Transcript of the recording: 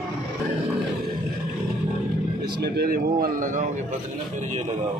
इसमें पहले वो वाला लगाओगे पतली ना, फिर ये लगाओ।